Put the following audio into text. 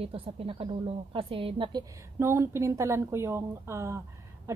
Dito sa pinakadulo kasi noong pinintalan ko yung